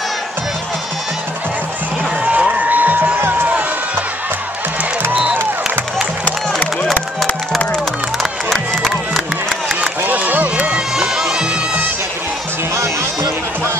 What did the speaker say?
Second and 10.